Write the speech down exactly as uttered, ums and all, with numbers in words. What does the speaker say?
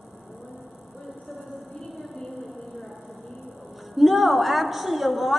So was reading their main like leisure activity? Or? No, actually a lot.